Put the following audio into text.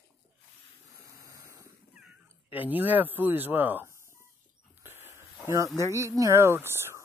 And you have food as well. You know, they're eating your oats.